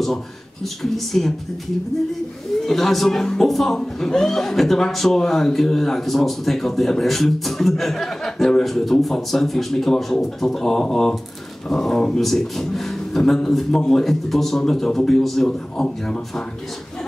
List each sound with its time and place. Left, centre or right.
0.8 s speech: centre
2.6 s a man's voice: centre